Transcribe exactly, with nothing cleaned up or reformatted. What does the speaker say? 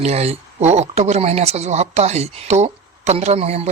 आहे व ऑक्टोबर महिन्याचा जो हप्ता आहे तो पंधरा नोव्हेंबर.